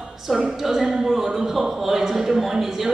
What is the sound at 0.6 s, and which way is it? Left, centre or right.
Speech, centre.